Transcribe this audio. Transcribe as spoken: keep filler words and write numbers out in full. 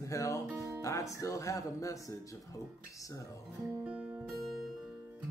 Hell, I'd still have a message of hope to sell.